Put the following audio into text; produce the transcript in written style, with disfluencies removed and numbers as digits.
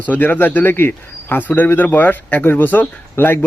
Saudi আরব যাইতে হলে কি পাসপোর্টের ভিতরে বয়স 21 বছর লাগবে।